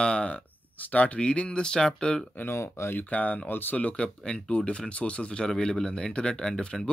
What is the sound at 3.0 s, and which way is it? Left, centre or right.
Speech, left.